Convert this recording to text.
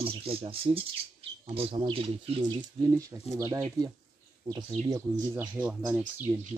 Chakula cha asili ambayo samaki they feed on this greenish, lakini baadaye pia utasaidia kuingiza hewa ndani ya oxygen.